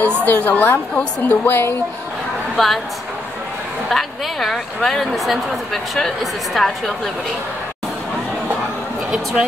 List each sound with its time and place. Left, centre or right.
0.2 s a woman's voice: left
2.5 s a woman's voice: centre
3.9 s a woman's voice: centre